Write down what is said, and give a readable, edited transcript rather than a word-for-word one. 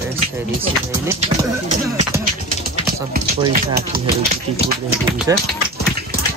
यसरी अहिले सबै साथीहरू गिटी कुट्दै हुनुहुन्छ।